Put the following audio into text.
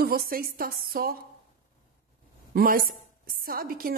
Você está só, mas sabe que